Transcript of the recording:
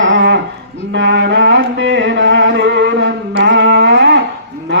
நானே நானே நன்னா.